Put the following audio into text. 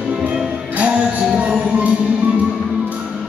As you know.